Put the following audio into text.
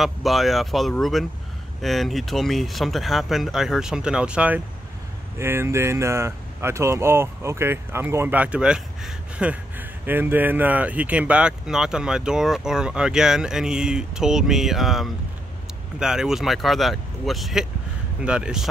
Up by Father Ruben, and he told me something happened. I heard something outside, and then I told him, oh, okay, I'm going back to bed. And then he came back, knocked on my door again, and he told me that it was my car that was hit and that